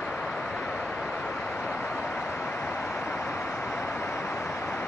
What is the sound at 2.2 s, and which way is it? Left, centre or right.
Vehicle, left.